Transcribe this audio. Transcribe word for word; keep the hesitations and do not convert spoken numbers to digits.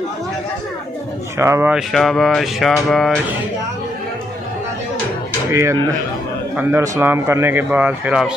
शाबाश शाबाश शाबाश। ये अंदर अंदर सलाम करने के बाद फिर आप।